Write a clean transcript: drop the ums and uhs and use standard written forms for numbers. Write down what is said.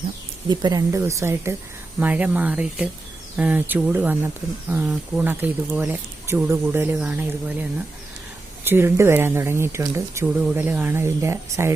ഇതിപ്പോൾ 2 ദിവസമായിട്ട് മഴ മാറിയിട്ട് ചൂട് വന്നപ്പം കൂണൊക്കെ ഇതുപോലെ ചൂട് കൂടുതൽ കാണാൻ ഇതുപോലെ ഒന്ന് ചുരുണ്ട് വരാൻ തുടങ്ങിയിട്ടുണ്ട്. ചൂട് കൂടുതൽ കാണാൻ ഇതിന്റെ സൈഡ്.